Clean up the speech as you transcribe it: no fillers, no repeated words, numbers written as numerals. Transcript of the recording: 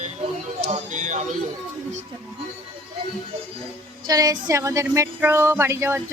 চলে এসছে আমাদের মেট্রো বাড়ি যাওয়ার।